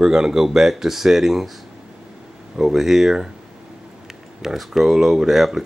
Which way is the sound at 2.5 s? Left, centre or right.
Centre.